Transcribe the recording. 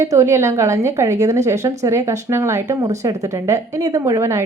തൊലിയെല്ലാം കളഞ്ഞ് കഴുകിയതിന് ശേഷം ചെറിയ കഷ്ണങ്ങളായിട്ട് മുറിച്ചെടുത്തിട്ടുണ്ട്. ഇനി ഇത് മുഴുവനായിട്ട്